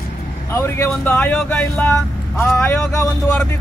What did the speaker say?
ಅವರಿಗೆ ಒಂದು ಆಯೋಗ ಇಲ್ಲ. ಆ ಆಯೋಗ ಒಂದು ವರದಿ.